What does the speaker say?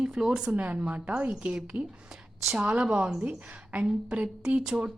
Floors ఉన్నాయన్నమాట ఈ కేవ్కి. చాలా బాగుంది. అండ్ ప్రతి చోట.